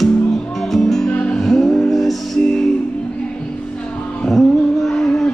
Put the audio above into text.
All I see, all I